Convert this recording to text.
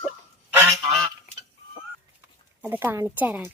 അത് കാണിച്ചു തരാം.